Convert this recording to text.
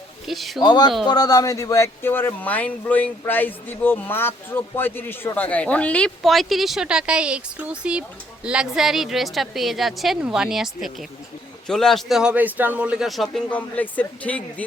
কি সুন্দর। অবাক করা দামে দিব, একেবারে mind blowing price দিব, মাত্র 3500 টাকা এটা। অনলি 3500 টাকায় এক্সক্লুসিভ লাক্সারি ড্রেসটা পেয়ে যাচ্ছেন ওয়ান ইয়ার্স থেকে। চলে আসতে হবে ইস্টার্ন মল্লিকা শপিং কমপ্লেক্সের ঠিক।